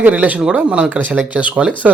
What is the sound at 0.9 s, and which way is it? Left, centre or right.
Speech, right.